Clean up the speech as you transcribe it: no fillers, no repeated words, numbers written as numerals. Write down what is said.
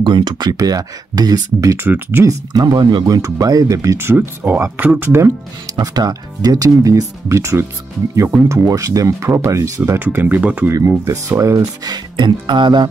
Going to prepare this beetroot juice? Number one, you are going to buy the beetroots or uproot them. After getting these beetroots, you're going to wash them properly so that you can be able to remove the soils and other